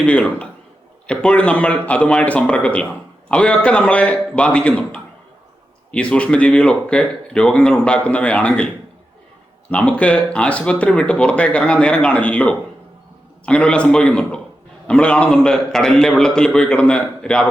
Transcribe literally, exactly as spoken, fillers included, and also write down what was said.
ജീവികളുണ്ട്. എപ്പോഴും നമ്മൾ അതുമായിട്ട് സമ്പർക്കത്തിലാണ്. അവയൊക്കെ നമ്മളെ ബാധിക്കുന്നുണ്ട്. ഈ സൂക്ഷ്മജീവികളൊക്കെ രോഗങ്ങൾ ഉണ്ടാക്കുന്നവയാണെങ്കിൽ നമുക്ക് ആശുപത്രി വിട്ട് പുറത്തേക്ക് ഇറങ്ങാൻ നേരം കാണില്ലല്ലോ. അങ്ങനെ വല്ലതും സംഭവിക്കുന്നുണ്ടോ? നമ്മൾ കാണുന്നുണ്ട്, കടലിലെ വെള്ളത്തിൽ പോയി കിടന്ന് രാ.